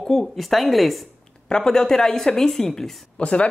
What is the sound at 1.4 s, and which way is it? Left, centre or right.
Speech, left.